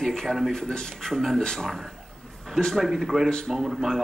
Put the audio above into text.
The Academy for this tremendous honor. This may be the greatest moment of my life.